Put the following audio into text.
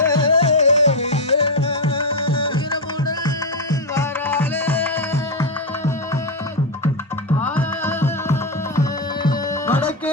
வீரமுடல் வாராளே. வடக்கே.